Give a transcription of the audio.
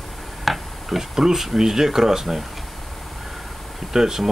То есть плюс везде красный. Китайцы.